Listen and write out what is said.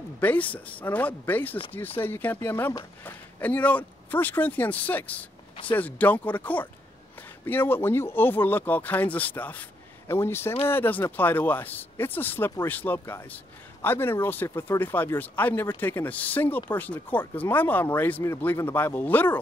Basis? On what basis do you say you can't be a member? And you know, 1 Corinthians 6 says don't go to court. But you know what? When you overlook all kinds of stuff, and when you say, well, it doesn't apply to us, it's a slippery slope, guys. I've been in real estate for 35 years. I've never taken a single person to court because my mom raised me to believe in the Bible literally.